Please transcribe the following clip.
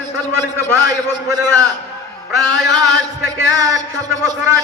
সম্মানিত ভাই এবং বোনেরা, প্রায় আজ থেকে 100 বছর।